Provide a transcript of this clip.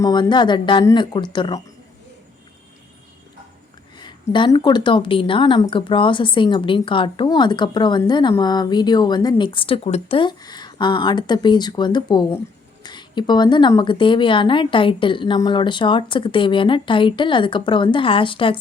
நம்ம வந்து அதை டன்னு கொடுத்துட்றோம். டன் கொடுத்தோம் அப்படின்னா நமக்கு ப்ராசஸிங் அப்படின்னு காட்டும். அதுக்கப்புறம் வந்து நம்ம வீடியோ வந்து நெக்ஸ்ட்டு கொடுத்து அடுத்த பேஜுக்கு வந்து போகும். இப்போ வந்து நமக்கு தேவையான டைட்டில், நம்மளோட ஷார்ட்ஸுக்கு தேவையான டைட்டில், அதுக்கப்புறம் வந்து ஹேஷ்டேக்ஸ்.